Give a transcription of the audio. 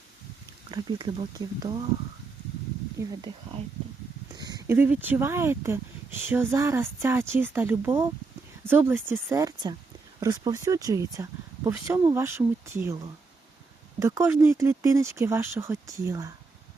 Робіть глибокий вдох і видихайте. І ви відчуваєте, що зараз ця чиста любов з області серця розповсюджується по всьому вашому тілу, до кожної клітиночки вашого тіла.